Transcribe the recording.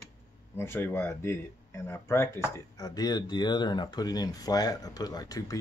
I'm gonna show you why I did it. And I practiced it. I did the other and I put it in flat. I put like two